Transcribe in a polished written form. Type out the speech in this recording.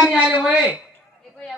ନି ଆଇଲେ ବୋଲେ।